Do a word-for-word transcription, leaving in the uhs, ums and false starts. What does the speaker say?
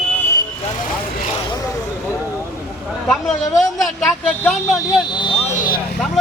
தமிழக வேந்தர் doctor John Pandian. தமிழக.